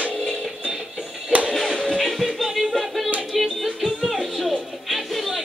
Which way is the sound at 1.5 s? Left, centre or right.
Centre.